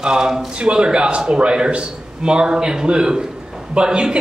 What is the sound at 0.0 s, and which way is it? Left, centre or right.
A man's voice, centre.